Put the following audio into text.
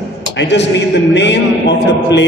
I just need the name of the player.